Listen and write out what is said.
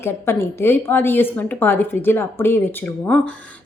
Cut பண்ணிவிட்டு பாதி use பண்ணிட்டு பாதி ஃப்ரிட்ஜில் அப்படியே வச்சுருவோம்.